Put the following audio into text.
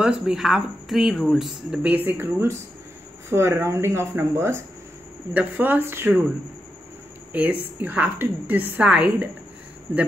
We have three rules, the basic rules for rounding off numbers. The first rule is you have to decide the